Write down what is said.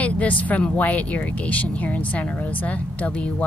This from Wyatt Irrigation here in Santa Rosa,